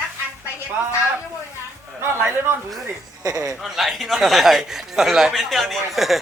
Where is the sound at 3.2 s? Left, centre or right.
Right.